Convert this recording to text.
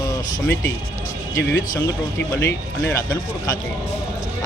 સમિતિ જે વિવિધ સંગઠનોથી બની અને રાધનપુર ખાતે.